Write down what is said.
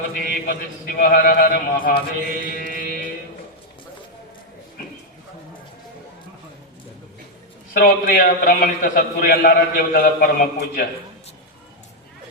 ಪತಿ ಶಿವ ಹರ ಹರ ಮಹಾದೇವ್. ಶ್ರೋತ್ರಿಯ ಬ್ರಹ್ಮನಿಷ್ಠ ಸದ್ಗುರು ಎನ್ನಾರ ದೇವತಾದ ಪರಮ ಪೂಜ್ಯ.